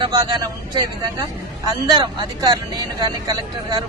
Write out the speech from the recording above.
భాగాన ఉంచే విధంగా అందరం అధికారులు, నేను కానీ కలెక్టర్ గారు.